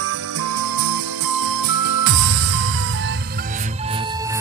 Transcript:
(no speech)